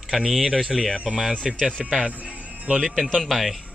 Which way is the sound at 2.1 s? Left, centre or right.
Right.